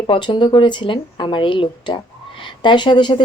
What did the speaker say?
পছন্দ করেছিলেন আমার এই লুকটা। তার সাথে সাথে।